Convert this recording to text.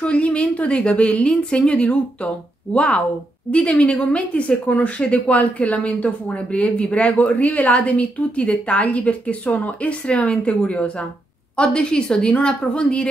Scioglimento dei capelli in segno di lutto. Wow! Ditemi nei commenti se conoscete qualche lamento funebri e vi prego rivelatemi tutti i dettagli perché sono estremamente curiosa. Ho deciso di non approfondire.